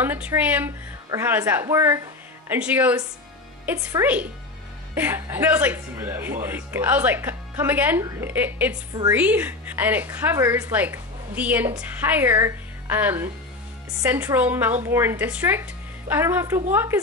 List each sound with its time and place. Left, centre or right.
0.0 s speech: centre